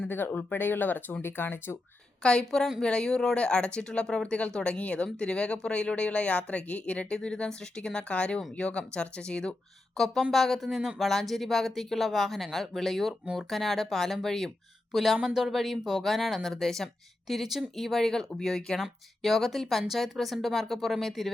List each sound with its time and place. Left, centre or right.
0.3 s speech: left
2.2 s speech: centre
10.3 s a woman's voice: centre